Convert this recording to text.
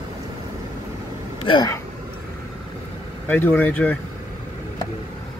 Yeah. How you doing, AJ?